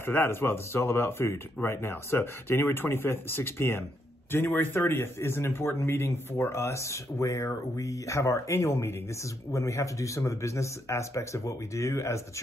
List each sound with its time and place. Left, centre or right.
0.0 s speech: left